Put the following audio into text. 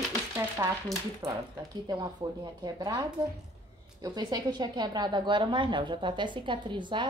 Espetáculo de planta. Aqui tem uma folhinha quebrada. Eu pensei que eu tinha quebrado agora, mas não. Já tá até cicatrizada.